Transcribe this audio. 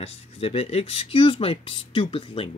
Exhibit. Excuse my stupid language.